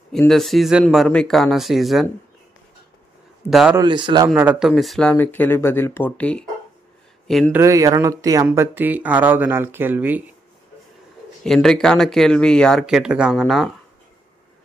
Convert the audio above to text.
இந்த season மறுமைக்கான season. தாருல் இஸ்லாம் நடத்தும் Islamic கேள்வி பதில் போட்டி. இன்று 256வது நாள் கேள்வி. இன்றைக்கான கேள்வி யார் கேட்டிருக்காங்கன்னா,